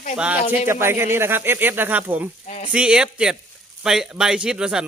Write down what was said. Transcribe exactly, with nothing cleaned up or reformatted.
ปาชิดจะไปแค่นี้นะครับ เอฟ เอฟ นะครับผม ซี เอฟ เจ็ด ไปใบชิดวสัน